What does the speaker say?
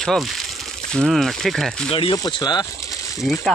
सब ठीक है। गड़ियो पोछला। ई का।